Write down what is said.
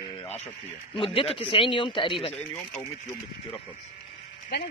10 أيام. يعني مدته 90 يوم تقريبا. 90 يوم أو 100 يوم بالكتير خالص.